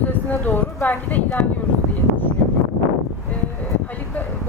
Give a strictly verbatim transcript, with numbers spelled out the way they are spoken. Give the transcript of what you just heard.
Müzesi'ne doğru belki de ilerliyoruz diye düşünüyorum. E, Halika,